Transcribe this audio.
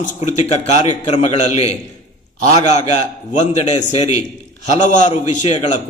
ಸಾಂಸ್ಕೃತಿಕ ಕಾರ್ಯಕ್ರಮಗಳಲ್ಲಿ ಆಗಾಗ ಒಂದೆಡೆ ಸೇರಿ ಹಲವಾರು ವಿಷಯಗಳ.